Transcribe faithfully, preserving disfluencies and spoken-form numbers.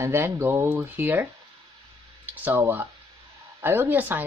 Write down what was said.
And then go here. So, uh, I will be assigning